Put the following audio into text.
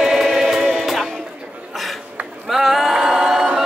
Mama.